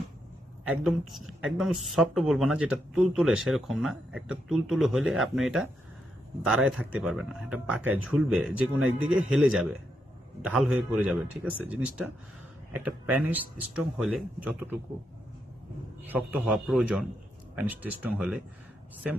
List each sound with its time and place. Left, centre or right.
0.7 s a woman's voice: centre
16.0 s a woman's voice: centre